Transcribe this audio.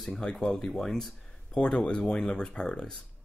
High quality wines, Porto is a wine lover's paradise.